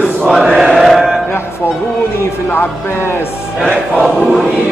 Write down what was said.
الصلاة. احفظوني في العباس. احفظوني.